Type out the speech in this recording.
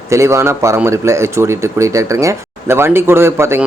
தெளிவான பராமரிப்பில் வச்சு ஓட்டிட்டு கூடிய டிராக்டருங்க. இந்த வண்டி கூடவே பார்த்தீங்கன்னா.